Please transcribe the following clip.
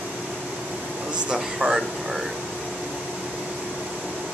This is the hard part.